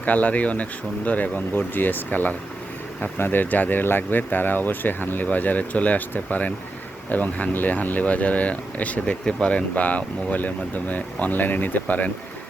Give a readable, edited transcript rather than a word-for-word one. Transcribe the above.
কালারই অনেক সুন্দর এবং গর্জিয়াস কালার। আপনাদের যাদের লাগবে তারা অবশ্যই হানলি বাজারে চলে আসতে পারেন এবং হানলি বাজারে এসে দেখতে পারেন বা মোবাইলের মাধ্যমে অনলাইনে নিতে পারেন।